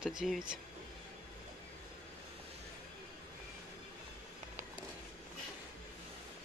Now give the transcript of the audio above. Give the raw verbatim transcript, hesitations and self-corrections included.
Девять.